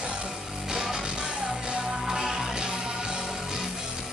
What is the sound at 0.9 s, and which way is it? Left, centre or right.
Music, right.